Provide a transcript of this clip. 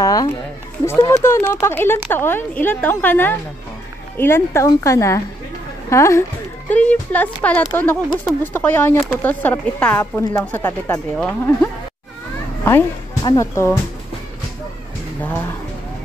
Yes. Gusto mo to, no? Pang ilang taon? Ilang taon ka na? Ilang taon ka na? Ha? 3 plus pala to. Naku, gustong gusto ko yan niya to. Tapos sarap itapon lang sa tabi-tabi, oh. Ay, ano to? Ala.